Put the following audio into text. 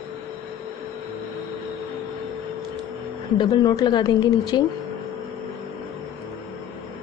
Double not लगा देंगे नीचे।